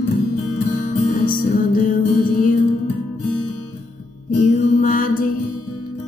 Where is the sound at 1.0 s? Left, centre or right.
Left.